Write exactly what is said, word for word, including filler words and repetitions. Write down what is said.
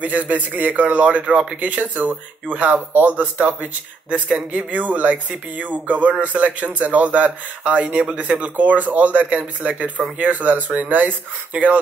which is basically a kernel auditor application. So you have all the stuff which this can give you, like C P U governor selections and all that, uh, enable, disable cores, all that can be selected from here. So that is really nice. You can also